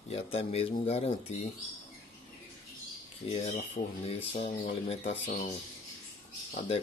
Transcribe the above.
E até mesmo garantir que ela forneça uma alimentação adequada.